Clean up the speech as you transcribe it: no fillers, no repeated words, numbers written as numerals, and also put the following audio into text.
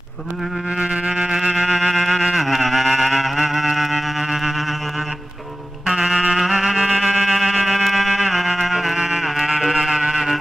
(no speech)